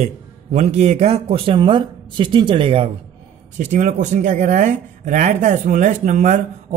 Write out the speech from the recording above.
1 की ए का question number 16 चलेगा। अब 16 वाला क्वेश्चन क्या कह रहा है, write the smallest number.